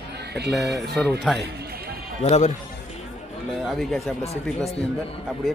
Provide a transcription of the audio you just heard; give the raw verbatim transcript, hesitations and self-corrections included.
એટલે શરૂ થાય, બરાબર. એટલે આવી ગયા છે આપણે સિટી પ્લસની અંદર. આપણી.